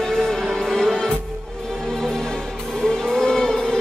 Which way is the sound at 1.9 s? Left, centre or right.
Centre.